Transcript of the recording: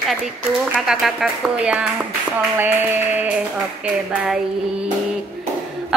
Adikku, kakak-kakakku yang soleh. Oke, baik.